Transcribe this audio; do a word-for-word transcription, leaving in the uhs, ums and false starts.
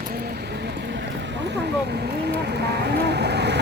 ต้องทางลงนี่เงียบนะเนาะ.